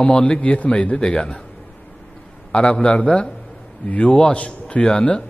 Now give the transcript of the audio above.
Yomonlik yetmaydi degani. Arablarda yuvosh tuyani.